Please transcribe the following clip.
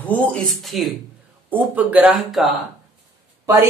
भूस्थिर उपग्रह का।